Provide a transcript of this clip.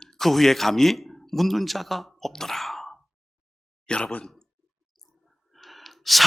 그 후에 감히 묻는 자가 없더라. 여러분,